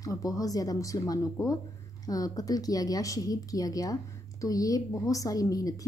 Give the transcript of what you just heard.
और बहुत ज़्यादा मुसलमानों को कत्ल किया गया, शहीद किया गया। तो ये बहुत सारी मेहनत थी।